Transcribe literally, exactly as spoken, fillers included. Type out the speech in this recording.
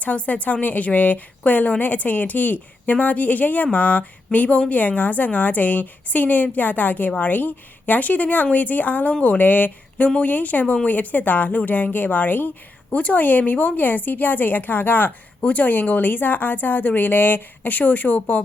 ခြောက်ဆယ့်ခြောက်နှစ်အရွယ်ကွယ်လွန်တဲ့အချိန်အထိမြန်မာပြည်အရပ်ရပ်မှာမီးပုံးပျံငါးဆယ့်ငါးကြိမ်စီးနင်းပြသခဲ့ပါတယ်။ရရှိသမျှငွေကြေးအားလုံးကိုလည်းလူမှုရေးရန်ပုံငွေအဖြစ်သာလှူဒါန်းခဲ့ပါတယ်။ဦးကျော်ရင်မီးပုံးပျံစီးပြချိန်အခါကဦးကျော်ရင်ကိုလေးစားအားကျသူတွေလည်းအရှိုရှိုပေါ်